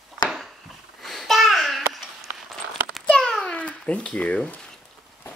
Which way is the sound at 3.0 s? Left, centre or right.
Centre.